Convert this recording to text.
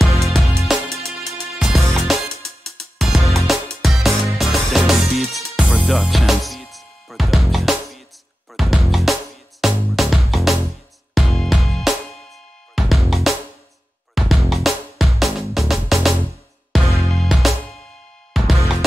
Daily Beats Productions.